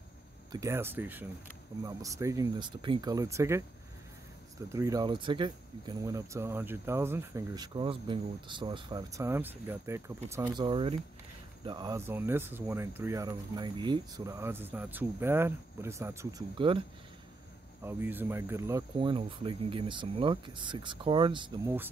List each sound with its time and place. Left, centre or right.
0.5 s speech: centre
4.7 s speech: centre
17.8 s speech: centre